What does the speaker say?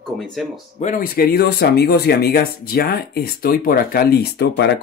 Comencemos. Bueno, mis queridos amigos y amigas, ya estoy por acá listo para